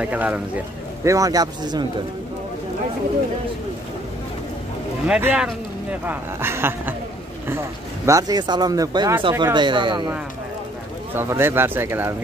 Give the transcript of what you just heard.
Akalarimizga. Bemalol gapirishingiz mumkin. Nima deyardim bunday? Barchaga salom deb qo'ying musofirdagilarga. Musofirdagi barcha akalarimizga.